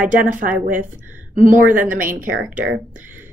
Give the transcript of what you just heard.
Identify with more than the main character.